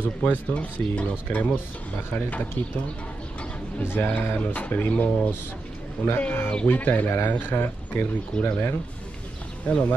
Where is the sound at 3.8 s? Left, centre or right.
Left.